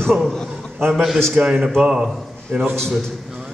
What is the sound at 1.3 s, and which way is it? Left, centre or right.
A man's voice, centre.